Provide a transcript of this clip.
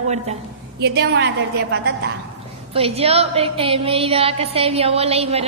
Huerta. Yo tengo una tortilla de patata. Pues yo me he ido a casa de mi abuela y me he